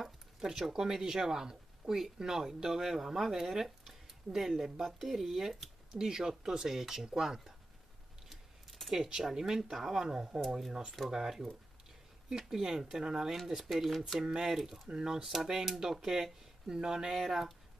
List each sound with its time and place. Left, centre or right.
0.0 s speech: centre
6.0 s speech: centre
8.3 s a sound: centre
9.1 s speech: centre
10.0 s speech: centre
10.4 s speech: centre
11.1 s speech: centre
13.7 s speech: centre
14.9 s speech: centre
15.6 s speech: centre
16.6 s speech: centre